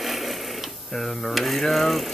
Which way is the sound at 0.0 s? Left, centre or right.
Centre.